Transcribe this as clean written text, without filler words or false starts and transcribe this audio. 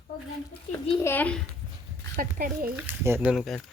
वो गणपति जी है, पत्थर है। ये दोनों का।